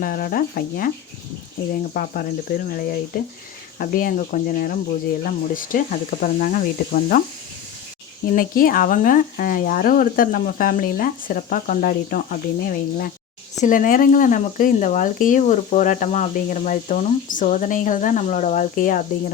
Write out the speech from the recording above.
பையன், இது எங்கள் பாப்பா, ரெண்டு பேரும் விளையாடிட்டு அப்படியே அங்கே கொஞ்ச நேரம் பூஜையெல்லாம் முடிச்சுட்டு அதுக்கப்புறம் தாங்க வீட்டுக்கு வந்தோம். இன்றைக்கி அவங்க யாரோ ஒருத்தர் நம்ம ஃபேமிலியில் சிறப்பாக கொண்டாடிட்டோம் அப்படின்னே வைங்களேன். சில நேரங்களில் நமக்கு இந்த வாழ்க்கையே ஒரு போராட்டமாக அப்படிங்கிற மாதிரி தோணும். சோதனைகள் தான் நம்மளோட வாழ்க்கையா அப்படிங்கிற.